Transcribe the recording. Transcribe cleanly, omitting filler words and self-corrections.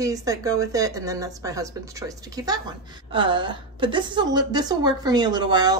That go with it, and then that's my husband's choice to keep that one. But this will work for me a little while.